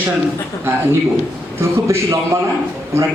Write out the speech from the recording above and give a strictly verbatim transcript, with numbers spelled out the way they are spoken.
নিব, তবে খুব বেশি লম্বা না, আমরা।